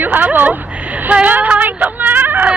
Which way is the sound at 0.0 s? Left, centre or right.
Right.